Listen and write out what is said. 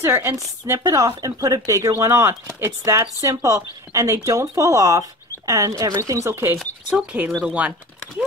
And snip it off and put a bigger one on. It's that simple, and they don't fall off, and everything's okay. It's okay, little one.